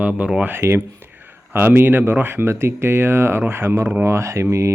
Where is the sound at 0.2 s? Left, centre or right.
Centre.